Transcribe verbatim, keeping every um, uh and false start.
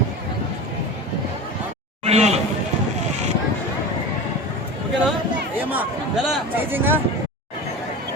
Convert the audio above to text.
వాళ్ళు. ఓకేనా? ఏమా? ఎలా? చేసింగా.